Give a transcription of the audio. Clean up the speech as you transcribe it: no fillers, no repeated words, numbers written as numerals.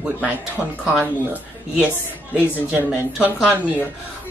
With my ton cornmeal. Yes, ladies and gentlemen, ton cornmeal.